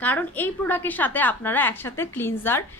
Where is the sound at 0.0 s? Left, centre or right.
Centre.